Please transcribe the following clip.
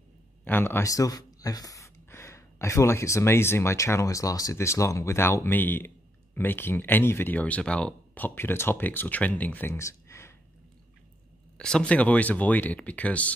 And I feel like it's amazing my channel has lasted this long without me making any videos about popular topics or trending things. Something I've always avoided because